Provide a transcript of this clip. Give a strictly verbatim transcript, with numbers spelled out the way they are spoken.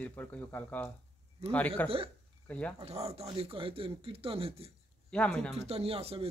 पर कहियो काल का कार्यक्रम कहिया? अठारह तारीख के हेतै, कीर्तन हेतै। इएह महीनामे कीर्तनिया सब।